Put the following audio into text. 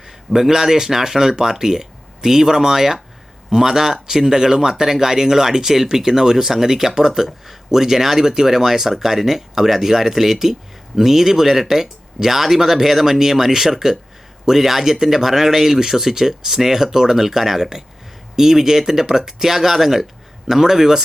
Bangladesh national പാർട്ടിയെ തീവ്രമായ മതചിന്തകളും അത്തരം കാര്യങ്ങളും അടിച്ചേൽപ്പിക്കുന്ന ഒരു സംഗതിക്കപ്പുറത്ത് ഒരു ജനാധിപത്യപരമായ സർക്കാരിനെ അവരധികാരത്തിലേറ്റി. നീതി പുലരട്ടെ. ജാതിമത ഭേദമന്യേ മനുഷ്യർക്ക് ഒരു രാജ്യത്തിന്റെ ഭരണഘടനയിൽ വിശ്വസിച്ച് സ്നേഹത്തോടെ നിൽക്കാനാകട്ടെ. ഈ വിജയത്തിന്റെ പ്രത്യാഘാതങ്ങൾ നമ്മുടെ വ്യവസായ